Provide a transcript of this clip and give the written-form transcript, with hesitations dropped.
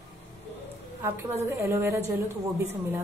आपके पास अगर aloe vera gel हो तो वो भी इसे मिला।